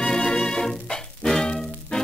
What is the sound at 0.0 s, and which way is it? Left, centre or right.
Music, centre.